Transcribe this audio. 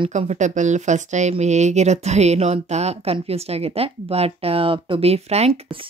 Uncomfortable, first time ಹೇಗಿರುತ್ತೋ ಏನೋ ಅಂತ confused ಆಗಿದೆ. But to be frank.